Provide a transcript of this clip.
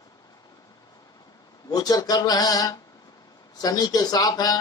गोचर कर रहे हैं, शनि के साथ हैं।